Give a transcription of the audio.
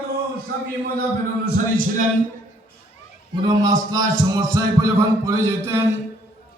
শাফি মাযহাবের অনুসারী ছিলেন। কোন মাসলায় সমস্যায় যখন পড়ে যেতেন,